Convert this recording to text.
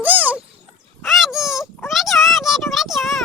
जी ओ जी, उघडा की हो गेट, उघडा की हो.